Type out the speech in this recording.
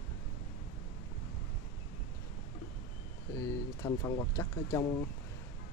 Thì thành phần hoạt chất ở trong.